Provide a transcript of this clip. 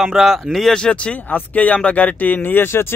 আমরা নিয়ে এসেছি, আজকেই আমরা গাড়িটি নিয়ে এসেছি।